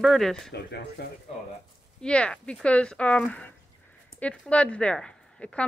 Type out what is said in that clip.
Bird is. The downspout? Oh, that. Yeah, because it floods there. It comes.